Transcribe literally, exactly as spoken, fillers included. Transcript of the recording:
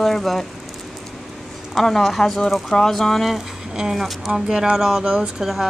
But I don't know, it has a little craws on it, and I'll get out all those because I have.